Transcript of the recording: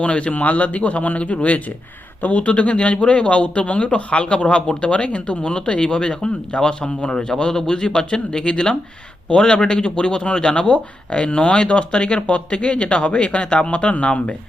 বেশি, মালদার দিকেও সামান্য কিছু রয়েছে। তবে উত্তর দক্ষিণ দিনাজপুরে বা উত্তরবঙ্গে একটু হালকা প্রভাব পড়তে পারে, কিন্তু মূলত এইভাবে এখন যাওয়ার সম্ভাবনা রয়েছে। আপাতত বুঝতেই পারছেন, দেখিয়ে দিলাম। পরের আপডেটে কিছু পরিবর্তন হলে জানাবো। এই 9-10 তারিখের পর থেকে যেটা হবে, এখানে তাপমাত্রা নামবে।